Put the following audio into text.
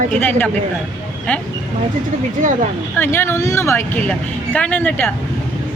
ഇതെന്റെ അഭിപ്രായം. ആ, ഞാനൊന്നും വായിക്കില്ല. കാരണം എന്നിട്ടാ.